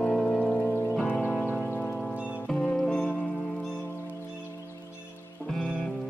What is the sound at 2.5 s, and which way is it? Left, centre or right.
Music, centre.